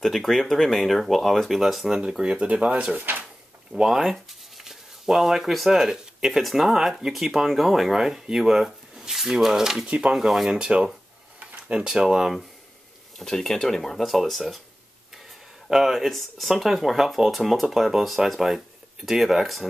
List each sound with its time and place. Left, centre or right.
0.0 s speech: centre
1.6 s speech: centre; by 3.0 s right
3.0 s speech: right
3.7 s speech: centre
9.8 s speech: right
10.1 s speech: centre
10.5 s speech: centre
13.2 s speech: centre
15.7 s speech: centre